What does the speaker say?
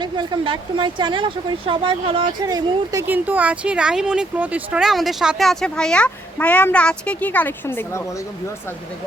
Welcome back to my channel. আশা করি সবাই ভালো আছেন। এই মুহূর্তে কিন্তু আছি রাহিমণি ক্লথ স্টোরে, আমাদের সাথে আছে ভাইয়া। ভাইয়া, আমরা আজকে কি কালেকশন দেখব? আসসালামু আলাইকুম ভিউয়ার্স, আজকে দেখবো।